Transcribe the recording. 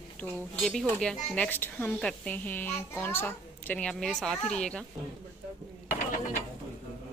तो ये भी हो गया। नेक्स्ट हम करते हैं कौन सा, चलिए आप मेरे साथ ही रहिएगा।